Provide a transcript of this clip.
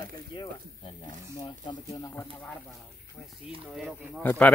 Que él lleva. No, está metido en una buena bárbara. Pues sí, no es.